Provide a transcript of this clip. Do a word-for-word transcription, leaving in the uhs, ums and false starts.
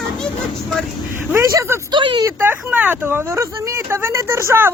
Бідних чмарів. Ви зараз відстоюєте Ахметова, ви розумієте, ви не державу.